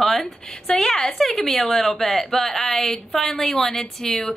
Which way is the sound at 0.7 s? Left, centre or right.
Centre.